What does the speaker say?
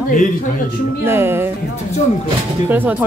내일이 당일이에요? 네. 특전은 그럼 어떻게? 그래서.